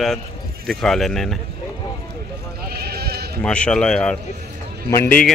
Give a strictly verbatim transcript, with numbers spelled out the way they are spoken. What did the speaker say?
दिखा लेने ने। माशाल्लाह यार, मंडी के।